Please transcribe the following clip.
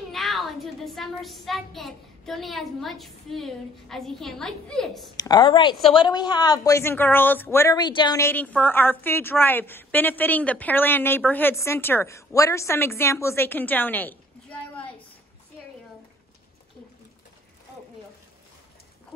Now until December 2nd, donate as much food as you can, like this. All right, so what do we have, boys and girls? What are we donating for our food drive benefiting the Pearland Neighborhood Center? What are some examples they can donate? Dry rice, cereal, oatmeal.